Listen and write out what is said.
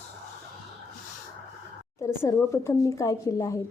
तर सर्वप्रथम मी काय केलं आहे?